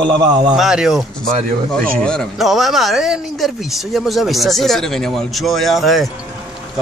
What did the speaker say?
La va. Mario. Mario, per piacere. No, veramente. No, ma Mario, è un'intervista, vogliamo sapere stasera. Stasera veniamo al Gioia.